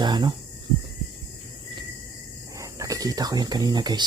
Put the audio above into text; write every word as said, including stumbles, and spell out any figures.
Ano? Nakikita ko yan kanina, guys.